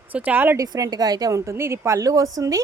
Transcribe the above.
So చాలా డిఫరెంట్గా అయితే ఉంటుంది. ఇది పళ్ళు వస్తుంది.